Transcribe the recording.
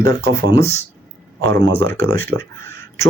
Kafanız ağrımaz arkadaşlar. Çok